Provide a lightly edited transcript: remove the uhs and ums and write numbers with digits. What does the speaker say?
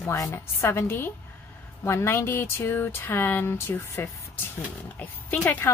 170, 190, 210, 215. I think I